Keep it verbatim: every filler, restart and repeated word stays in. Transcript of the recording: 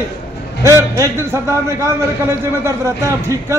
फिर एक दिन सरदार ने कहा मेरे कलेजे में दर्द रहता है, अब ठीक कर।